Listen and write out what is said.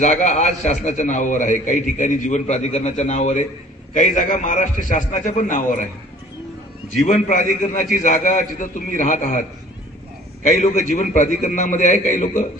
जागा आज शासनाच्या नावावर आहे, काही ठिकाणी जीवन प्राधिकरणाच्या नावावर आहे, काही जागा महाराष्ट्र शासनाच्या पण नावावर आहे. जीवन प्राधिकरणाची जागा जिथं तुम्ही राहत आहात, काही लोक जीवन प्राधिकरणामध्ये आहे, काही लोक.